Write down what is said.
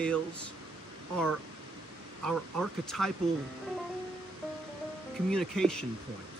Are our archetypal communication point.